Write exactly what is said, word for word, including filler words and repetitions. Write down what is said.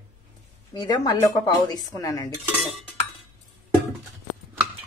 మీద మళ్ళీ ఒక పావు తీసుకున్నానండి చిన్న.